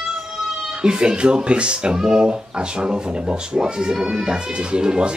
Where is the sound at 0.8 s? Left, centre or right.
Right.